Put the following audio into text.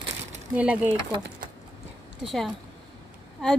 Nilagay ko. Ito siya.